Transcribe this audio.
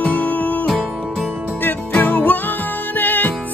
If you want it.